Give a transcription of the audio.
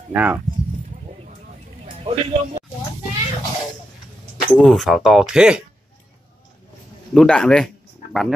Nào. Pháo to thế. Đút đạn đây. Bắn.